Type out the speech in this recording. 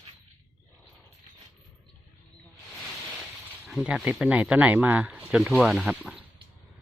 หลังจากที่ไปไหนต่อไหนมาจนทั่วนะครับ